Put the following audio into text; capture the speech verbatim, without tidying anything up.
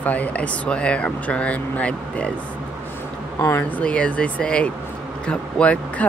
I, I swear I'm trying my best. Honestly, as they say, cup what cup.